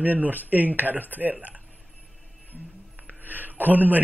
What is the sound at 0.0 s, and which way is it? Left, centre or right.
Speech, right.